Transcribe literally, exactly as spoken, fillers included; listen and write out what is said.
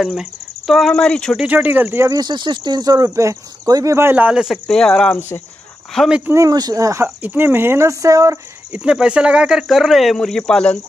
में। तो हमारी छोटी छोटी गलती, अब ये सिर्फ तीन सौ रुपये कोई भी भाई ला ले सकते हैं आराम से। हम इतनी इतनी मेहनत से और इतने पैसे लगाकर कर रहे हैं मुर्गी पालन।